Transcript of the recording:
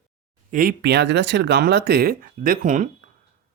এই পেঁয়াজ গাছের গামলাতে দেখুন।